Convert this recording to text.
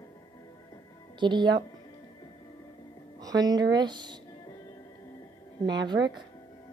Giddy Up, Hundrus, Maverick.